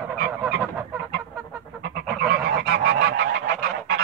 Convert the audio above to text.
(no speech)